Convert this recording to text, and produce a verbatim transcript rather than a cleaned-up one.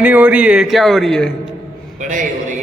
नहीं हो रही है, क्या हो रही है? पढ़ाई हो रही है।